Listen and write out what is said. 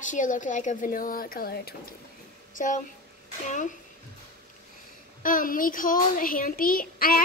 She looked like a vanilla colored Twinkie. So now, we called Hampy. I